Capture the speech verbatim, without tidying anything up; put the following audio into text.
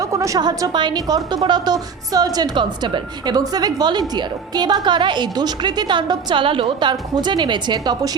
কোনো সাহায্য পায়নি কর্তব্যরত সার্জেন্ট কনস্টেবল এবং সিভিক ভলেন্টিয়ারও। কে বা কারা এই দুষ্কৃতী তাণ্ডব চালালো, তার খোঁজে নেমেছে তপশিলি।